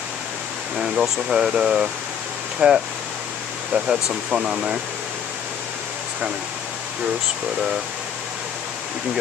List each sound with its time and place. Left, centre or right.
0.7 s speech: centre